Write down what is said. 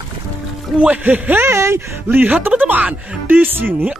Wehehe, lihat teman-teman, di sini.